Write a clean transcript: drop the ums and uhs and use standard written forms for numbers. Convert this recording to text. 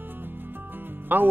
Caawa.